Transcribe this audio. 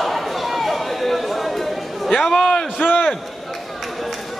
Jawohl, schön!